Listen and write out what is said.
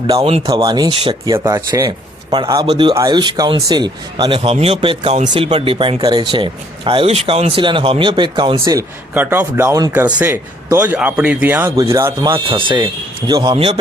Down થવાની શક્યતા છે. પણ આ બધું આયુષ કાઉન્સિલ અને હોમિયોપેથ કાઉન્સિલ પર ડિપેન્ડ કરે છે. આયુષ કાઉન્સિલ અને homeopath council cut off down કરશે તો જ આપણી ત્યાં ગુજરાતમાં થશે. જો હોમિયોપેથ